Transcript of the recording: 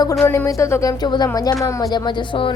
Good morning મિત્રો, તો કેમ છો બધા? મજામાં મજામાં જશો?